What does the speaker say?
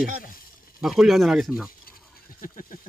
막걸리 한잔 하겠습니다.